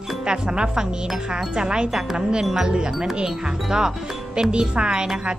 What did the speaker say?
แต่สำหรับฝั่งนี้นะคะ จะไล่จากน้ำเงินมาเหลืองนั่นเองค่ะ ก็เป็นดีไซน์นะคะ